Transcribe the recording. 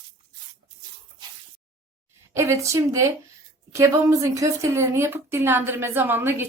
Evet, şimdi kebabımızın köftelerini yapıp dinlendirme zamanına geçelim.